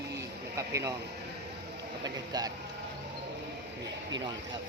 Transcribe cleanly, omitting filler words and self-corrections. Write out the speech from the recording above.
นะครับพี่น้อง บรรยากาศ นี่พี่น้องครับ